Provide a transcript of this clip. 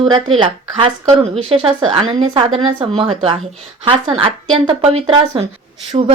शिवरात्रीला खास करून विशेष असं अनन्यसाधारण असं महत्त्व आहे. हा सण अत्यंत पवित्र असून शुभ.